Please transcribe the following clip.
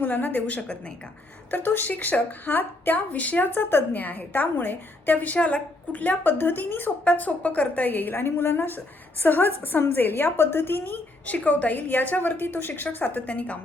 मुलांना देऊ शकत नाही का? तर तो शिक्षक हा त्या विषयाचा तज्ज्ञ आहे, त्यामुळे त्या विषयाला कुठल्या पद्धतीने सोप्यात सोपं करता येईल आणि मुलांना सहज समजेल या पद्धतीने शिकवता येईल, याच्यावरती तो शिक्षक सातत्याने काम.